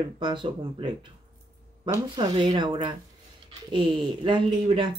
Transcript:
El paso completo. Vamos a ver ahora las libras.